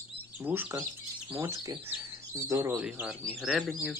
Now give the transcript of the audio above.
Вушка, мочки, здорові гарні гребені.